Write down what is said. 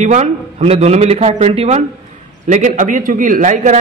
हमने दोनों में लिखा है 21, लेकिन अब ये चूंकि लाई करा।